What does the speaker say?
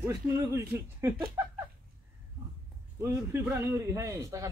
नोङो गोजौथिं। ओरै फैब्रा नों ओरैहाय।